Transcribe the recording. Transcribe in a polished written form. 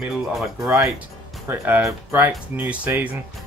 Middle of a great new season.